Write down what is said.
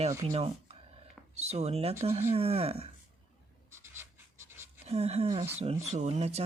แล้วพี่น้อง 0แล้วก็5 5500นะจ๊ะ